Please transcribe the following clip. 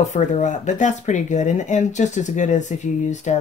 further up, but that's pretty good, and just as good as if you used a